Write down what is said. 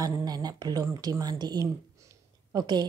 Nenek belum dimandiin. Oke.